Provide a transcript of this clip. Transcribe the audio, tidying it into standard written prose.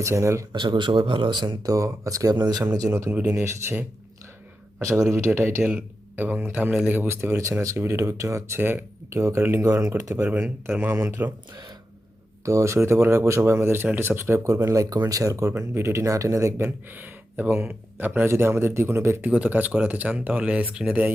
Channel. আশা করি সবাই ভালো আছেন। তো আজকে আপনাদের সামনে যে নতুন ভিডিও নিয়ে এসেছি, আশা করি ভিডিও টাইটেল এবং থাম্বনেল দেখে বুঝতে পেরেছেন আজকে ভিডিও টপিকটা হচ্ছে কীভাবে কারো লিঙ্গ হরণ করতে পারবেন তার মহামন্ত্র। তো শুরুতে বলে রাখবো, সবাই আমাদের চ্যানেলটি সাবস্ক্রাইব করবেন, like comment share করবেন, ভিডিওটি না টেনে দেখবেন। এবং আপনারা যদি আমাদের দিয়ে কোনো ব্যক্তিগত কাজ করাতে চান তাহলে স্ক্রিনে দেওয়া।